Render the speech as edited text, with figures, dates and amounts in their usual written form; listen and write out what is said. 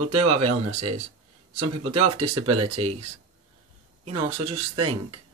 Do have illnesses. Some people do have disabilities. You know, so just think.